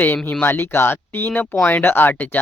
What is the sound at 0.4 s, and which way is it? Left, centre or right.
Speech, left.